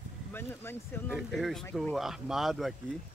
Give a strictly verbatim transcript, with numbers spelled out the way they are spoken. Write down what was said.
Mas, mas não sei o nome dele, Eu estou armado aqui.